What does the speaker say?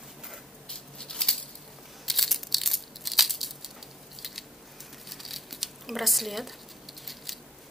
Браслет.